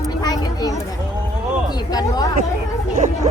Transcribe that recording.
ไม่ใช่กันเองเนี่ย จีบกันวะ